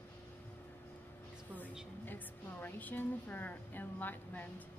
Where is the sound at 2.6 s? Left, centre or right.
Left.